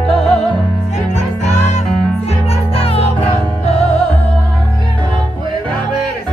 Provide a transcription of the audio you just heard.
Siempre estás obrando, aunque no pueda ver.